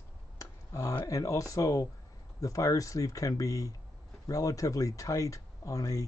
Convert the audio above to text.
And also the Firesleeve can be relatively tight on a